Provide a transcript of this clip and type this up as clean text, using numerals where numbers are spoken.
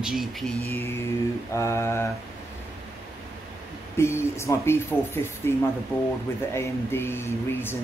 GPU. It's my B450 motherboard with the AMD Ryzen.